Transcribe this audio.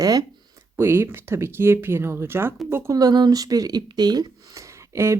Bu ip tabii ki yepyeni olacak. Bu kullanılmış bir ip değil.